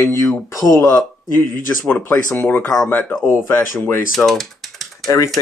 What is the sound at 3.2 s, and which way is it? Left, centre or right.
Speech, left.